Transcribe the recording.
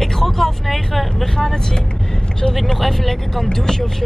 Ik gok 8:30. We gaan het zien. Zodat ik nog even lekker kan douchen of zo.